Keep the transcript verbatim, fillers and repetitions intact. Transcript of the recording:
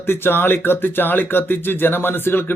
കത്തിച്ചാളി കത്തിച്ചാളി കത്തിച്ച് ജനമനസ്സുകൾക്ക്.